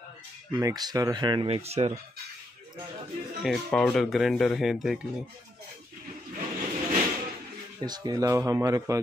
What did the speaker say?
Mixer, hand mixer, ये powder grinder है, देख लें। इसके अलावा हमारे पास।